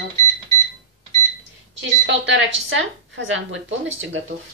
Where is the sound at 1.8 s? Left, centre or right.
Right.